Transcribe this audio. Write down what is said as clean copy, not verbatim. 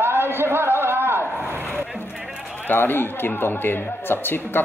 佳里金刚殿17角。